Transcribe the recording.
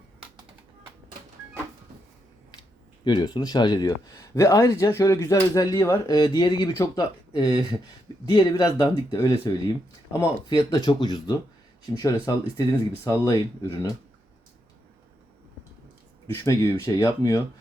Görüyorsunuz, şarj ediyor. Ve ayrıca şöyle güzel özelliği var. Diğeri gibi çok da diğeri biraz dandik de öyle söyleyeyim. Ama fiyatı da çok ucuzdu. Şimdi şöyle istediğiniz gibi sallayın ürünü. Düşme gibi bir şey yapmıyor.